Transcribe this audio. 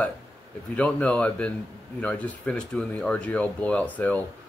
If you don't know, I've been, you know, I just finished doing the RGL blowout sale.